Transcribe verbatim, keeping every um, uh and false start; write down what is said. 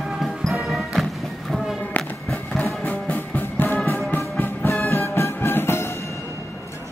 (no speech)